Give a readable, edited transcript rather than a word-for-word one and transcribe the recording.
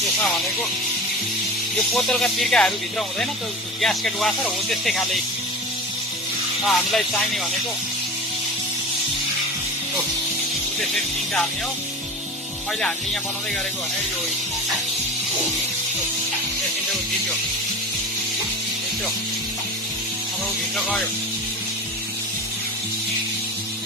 यसमा भनेको यो बोतलका बिर्काहरूभित्र हुँदैन त्यो ग्यास्केट वासर हो, त्यस्तै खाले। हामीलाई चाहिने भनेको त्यसरी तिनवटा हाल्ने हो। अहिले हामीले यहाँ बनाउँदै गरेको भने यो मेसिन चाहिँ थिच्यो, थिच्यो, अब भित्र गयो।